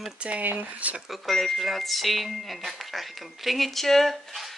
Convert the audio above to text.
Meteen, dat zal ik ook wel even laten zien. En daar krijg ik een plingetje.